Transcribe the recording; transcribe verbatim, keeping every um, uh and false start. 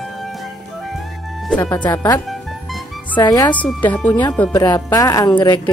Sahabat-sahabat, saya sudah punya beberapa anggrek.